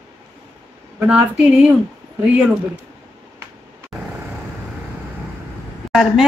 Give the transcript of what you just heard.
बनावटी नहीं हूँ, रियल हूँ बिल्कुल। घर में।